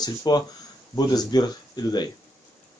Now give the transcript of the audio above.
Сільпо буде збір людей.